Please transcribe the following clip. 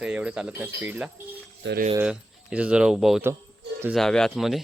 एवढं चालत नाही स्पीडला. तर इथं जरा उभा होतो, तर जाऊया आतमध्ये.